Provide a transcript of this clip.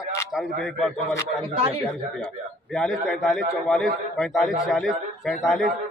40 रुपये एक बार, दो बार, 41 रुपया, 42 रुपया, 42, 43, 44, 45, 46, 47।